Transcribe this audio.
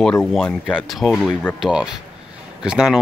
Motor1 got totally ripped off, because not